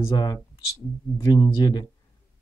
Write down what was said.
За 2 недели.